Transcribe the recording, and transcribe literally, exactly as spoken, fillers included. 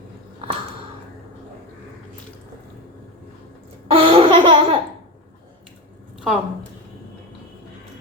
খাও।